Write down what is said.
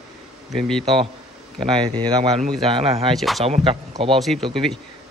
Viên bi to. Cái này thì đang bán mức giá là 2,6 triệu một cặp, có bao ship cho quý vị.